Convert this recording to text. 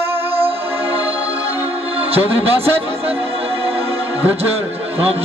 چوہدری باسط گجر فرام۔